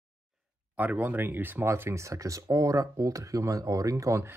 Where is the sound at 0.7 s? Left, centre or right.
Centre.